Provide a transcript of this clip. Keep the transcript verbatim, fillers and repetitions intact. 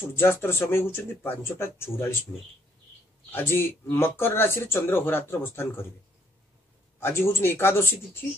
ସୂର୍ଯ୍ୟାସ୍ତର ସମୟ ହେଉଛନ୍ତି ପାଞ୍ଚଟା ଚଉରାଳିଶ ମିନିଟ୍। ଆଜି ମକର ରାଶିରେ ଚନ୍ଦ୍ର ହୋରାତ୍ର ଅବସ୍ଥାନ କରିବେ। ଆଜି ହେଉଛନ୍ତି ଏକାଦଶୀ ତିଥି।